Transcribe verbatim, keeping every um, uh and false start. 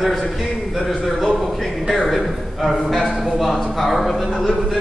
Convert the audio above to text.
There's a king that is their local king, Herod, uh, who has to hold on to power, but then they live within